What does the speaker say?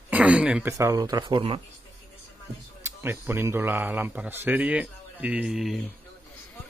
He empezado de otra forma, es poniendo la lámpara serie y